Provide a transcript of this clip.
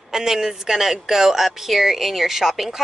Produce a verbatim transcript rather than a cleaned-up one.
And then it's gonna go up here in your shopping cart.